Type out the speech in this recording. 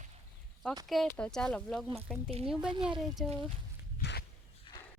Okay, તો ચાલો બ્લોગમાં કન્ટિન્યુ બન્યા રહેજો.